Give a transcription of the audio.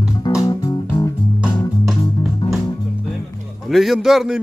Легендарный.